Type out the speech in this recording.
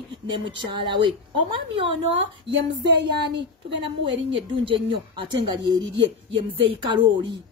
Ne mukyala we. Omwami ono ye muzeeyaani, tugenda muwa erinnya eddungi ennyo ate nga lyerirye, ye Muzeeyi Kalooli.